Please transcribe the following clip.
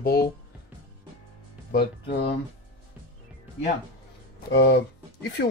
But yeah, if you